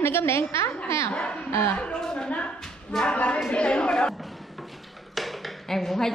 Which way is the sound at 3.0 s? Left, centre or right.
Left.